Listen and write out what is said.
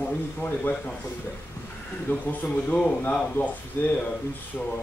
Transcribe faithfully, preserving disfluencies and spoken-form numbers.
Uniquement les boîtes qui ont un produit debt. Donc grosso modo, on, a, on doit en refuser une sur.